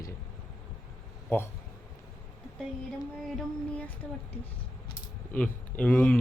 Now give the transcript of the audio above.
বাহ। একটা এরম এরম নিয়ে আসতে পারতিস।